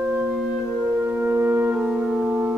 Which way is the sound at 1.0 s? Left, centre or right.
Right.